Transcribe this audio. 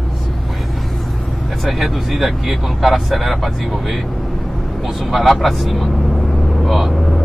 50. Essa reduzida aqui, quando o cara acelera para desenvolver, o consumo vai lá para cima. Ó.